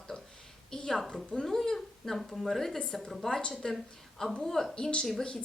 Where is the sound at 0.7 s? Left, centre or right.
Centre.